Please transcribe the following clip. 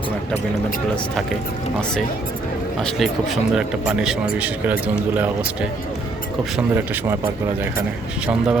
একটা বিনোদন প্লেস থাকে, আছে। আসলেই খুব সুন্দর একটা পানির সময়, বিশেষ করে জুন জুলাই আগস্টে খুব সুন্দর একটা সময় পার করা যায় এখানে। সন্ধ্যা।